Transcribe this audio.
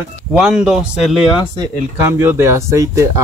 Cuando se le hace el cambio de aceite a